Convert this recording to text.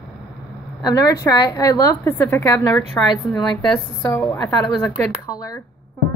I've never tried, I love Pacifica. I've never tried something like this, so I thought it was a good color.